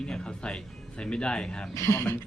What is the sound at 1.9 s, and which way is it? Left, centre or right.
Speech, left.